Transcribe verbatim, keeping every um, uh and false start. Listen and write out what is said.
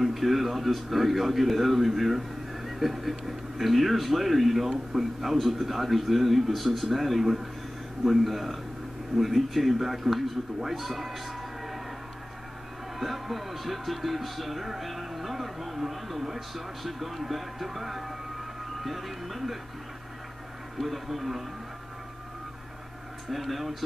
Kid, I'll just I'll, I'll get ahead of him here. And years later, you know, when I was with the Dodgers then, he was with Cincinnati. When when uh, when he came back, when he was with the White Sox. That ball is hit to deep center, and another home run. The White Sox have gone back to back. Danny Mendick with a home run. And now it's